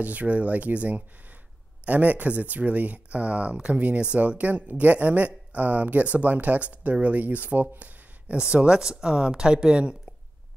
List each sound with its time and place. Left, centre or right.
0.0 s speech: right
7.8 s a sound: right
8.4 s speech: centre